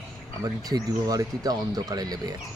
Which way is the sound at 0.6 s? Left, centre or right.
Right.